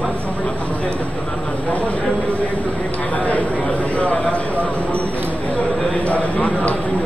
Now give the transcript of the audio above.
Once somebody comes in, how much time do you take to make data entry, etc., Aadhaar card?